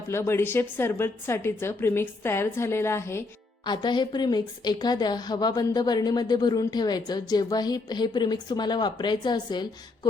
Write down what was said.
आपलं बडीशेप सरबतसाठीचं प्रीमिक्स तयार झालेलं आहे. आता हे प्रीमिक्स एखाद्या हवाबंद बरणीमध्ये भरून ठेवायचं. जेव्हाही हे प्रीमिक्स तुम्हाला वापरायचं असेल.